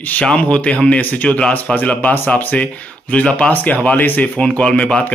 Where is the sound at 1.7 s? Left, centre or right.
Left.